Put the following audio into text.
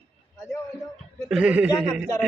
आ जाओ आ जाओ, फिर तो क्या बिचारा।